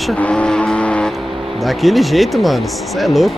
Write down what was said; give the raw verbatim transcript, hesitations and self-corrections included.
Daquele jeito, mano. Cê é louco.